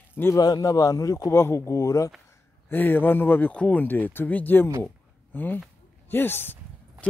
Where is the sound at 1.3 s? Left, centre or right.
Left.